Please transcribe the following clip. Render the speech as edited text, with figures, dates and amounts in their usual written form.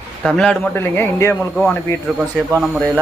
தமிழ்நாடு மட்டும் இல்லைங்க, இந்தியா முழுக்கவும் அனுப்பிட்டு இருக்கோம் சேஃபான முறையில்.